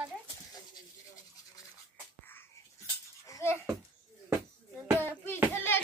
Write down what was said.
पीछे ले।